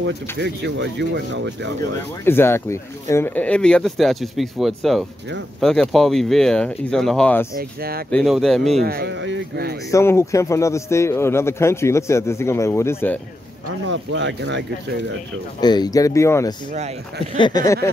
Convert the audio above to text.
What the picture was, you wouldn't know what that was. Exactly. And every other statue speaks for itself. Yeah. If I look at Paul Revere, he's on the horse. Exactly. They know what that means. Right. I agree with you. Someone who came from another state or another country looks at this, they're gonna be like, what is that? I'm not black, and I could say that too. Hey, you gotta be honest. Right.